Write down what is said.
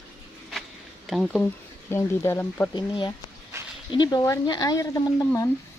Kangkung yang di dalam pot ini ya. Ini bawahnya air teman-teman.